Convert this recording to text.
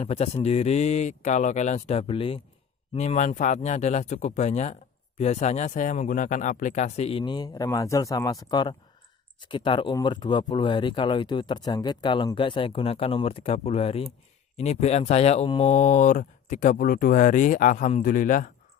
Baca sendiri kalau kalian sudah beli. Ini manfaatnya adalah cukup banyak. Biasanya saya menggunakan aplikasi ini Remazol sama skor sekitar umur 20 hari kalau itu terjangkit, kalau enggak saya gunakan umur 30 hari. Ini BM saya umur 32 hari, alhamdulillah.